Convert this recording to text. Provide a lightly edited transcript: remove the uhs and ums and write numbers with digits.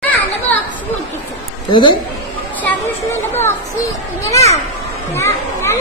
Box പൊട്ടിച്ചു. ഏത്? Box ഇങ്ങനെ. ഞാൻ.